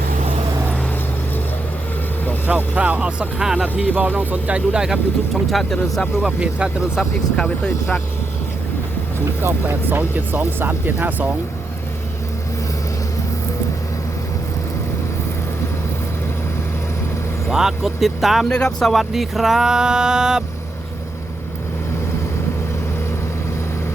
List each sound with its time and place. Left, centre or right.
2.7 s speech: right
3.8 s speech: right
5.3 s speech: centre
6.2 s speech: right
7.3 s speech: left
9.4 s speech: right
17.5 s speech: centre
18.4 s speech: centre
18.9 s a sound: centre